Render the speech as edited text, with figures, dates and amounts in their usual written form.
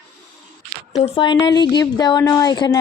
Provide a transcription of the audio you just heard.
তো finally gift দেওয়া নেওয়া এখানে।